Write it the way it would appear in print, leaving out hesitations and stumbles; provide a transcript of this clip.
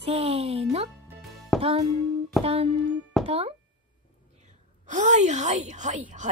せーの、トントントン。はいはいはい。